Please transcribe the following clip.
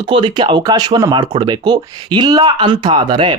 ಬದುಕೋದಕ್ಕೆ ಅವಕಾಶವನ್ನು ಮಾಡಿಕೊಡ್ಬೇಕು. ಇಲ್ಲ ಅಂತಾದರೆ.